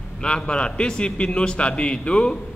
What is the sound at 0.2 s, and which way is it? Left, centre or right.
A man's voice, centre.